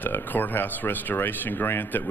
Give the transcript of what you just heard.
The courthouse restoration grant that